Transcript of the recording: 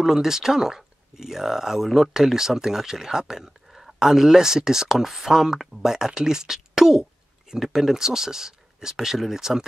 On this channel. Yeah, I will not tell you something actually happened unless it is confirmed by at least two independent sources, especially when it's something.